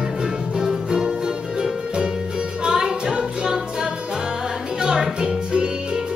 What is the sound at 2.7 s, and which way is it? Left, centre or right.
Music, centre.